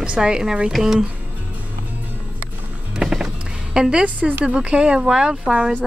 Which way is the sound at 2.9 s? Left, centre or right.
Centre.